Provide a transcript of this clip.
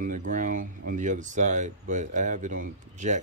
On the ground on the other side, but I have it on jack.